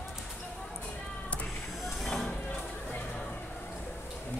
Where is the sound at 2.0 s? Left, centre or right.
Centre.